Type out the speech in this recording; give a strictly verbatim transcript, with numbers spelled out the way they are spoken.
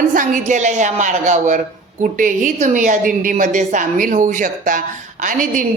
सांगितलेल्या ह्या मार्गावर कुठेही तुम्ही या दिंडीमध्ये सामील होऊ शकता आणि दिंडी.